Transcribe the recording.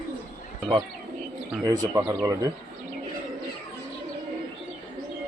এই হচ্ছে পাখার কোয়ালিটি।